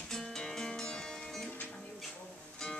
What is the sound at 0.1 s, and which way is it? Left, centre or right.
Music, centre.